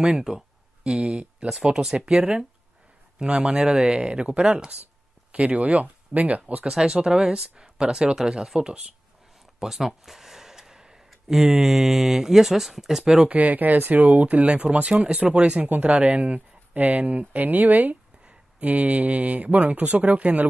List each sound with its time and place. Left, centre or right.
0.0 s speech: centre
5.3 s speech: right
6.7 s speech: centre
9.6 s a sound: centre
11.1 s speech: centre
13.3 s speech: right
14.9 s speech: right
15.7 s speech: right